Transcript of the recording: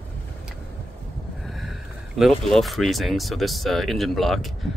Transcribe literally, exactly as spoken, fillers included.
A little below freezing, so this uh, engine block.